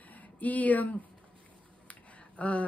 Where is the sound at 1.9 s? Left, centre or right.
Left.